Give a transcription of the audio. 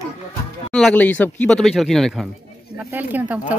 लागलै ई सब की बतबै छलखिन हन एखन? बतेलखिन तऽ हमसब।